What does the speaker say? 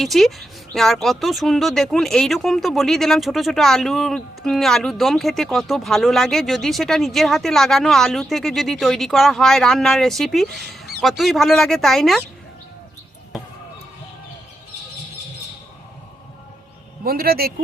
দিয়েছি। আর কত সুন্দর দেখুন, এইরকম তো বলিয়ে দিলাম ছোট ছোট আলুর দম খেতে কত ভালো লাগে। যদি সেটা নিজের হাতে লাগানো আলু থেকে যদি তৈরি করা হয় রান্নার রেসিপি, কতই ভালো লাগে, তাই না বন্ধুরা? দেখুন।